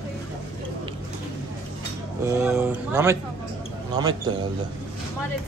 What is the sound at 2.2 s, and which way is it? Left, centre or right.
Speech, centre.